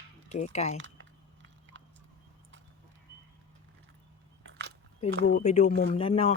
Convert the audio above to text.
เก๋ไก่ ไปดูมุมด้านนอก